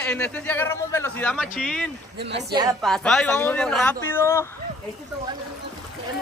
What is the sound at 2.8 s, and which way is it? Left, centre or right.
A man's voice, centre.